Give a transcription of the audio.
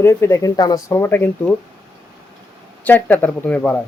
দেখেন ট্রান্সফরমারটা কিন্তু 4টা তার প্রথমে বাড়ায়।